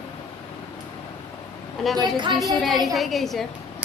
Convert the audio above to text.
અને આ બાજુ દિશુ રેડી થઈ ગઈ છે.